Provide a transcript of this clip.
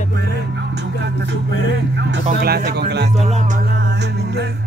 Con clase, con clase.